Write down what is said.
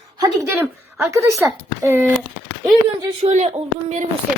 Hadi gidelim. Arkadaşlar, ilk önce şöyle olduğum yeri göstereyim.